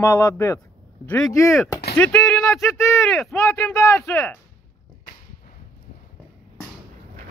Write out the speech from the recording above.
Молодец. Джигит. 4 на 4. Смотрим дальше.